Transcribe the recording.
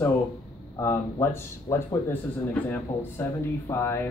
So let's put this as an example. 75.